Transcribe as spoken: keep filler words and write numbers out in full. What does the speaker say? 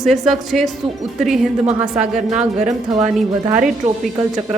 શીર્ષક છે, શું ઉત્તરી હિન્દ મહાસાગરના ગરમ થવાની વધારે ટ્રોપિકલ ચક્ર.